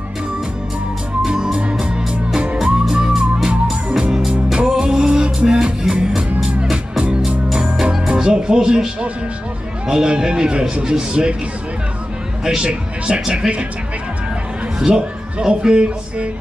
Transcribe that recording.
So, Vorsicht! Halt dein Handy fest, sonst ist es weg. Einstecken, zack, zack, weg. So, auf geht's.